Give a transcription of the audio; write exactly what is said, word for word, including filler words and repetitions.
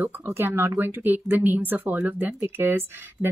Okay, I'm not going to take the names of all of them because then.